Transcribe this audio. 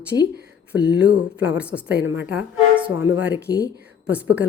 వచ్చి full flowers వస్తాయన్నమాట. స్వామివారికి పసుపు కలర్.